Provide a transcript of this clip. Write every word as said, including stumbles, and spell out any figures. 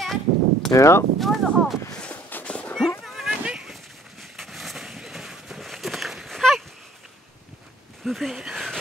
Yeah. Go in the hole. Hi. Move it.